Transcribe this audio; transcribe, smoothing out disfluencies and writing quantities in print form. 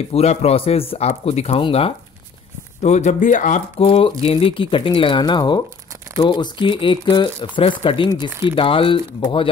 पूरा प्रोसेस आपको दिखाऊंगा। तो जब भी आपको गेंदे की कटिंग लगाना हो तो उसकी एक फ्रेश कटिंग जिसकी डाल बहुत